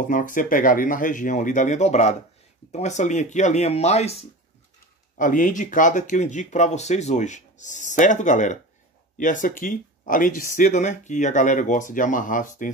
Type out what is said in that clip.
Na hora que você pegar ali na região ali da linha dobrada. Então essa linha aqui é a linha indicada que eu indico para vocês hoje. Certo, galera? E essa aqui, a linha de seda, né? Que a galera gosta de amarrar, tem.